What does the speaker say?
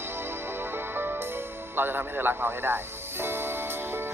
เราจะทำให้เธอรักเราให้ได้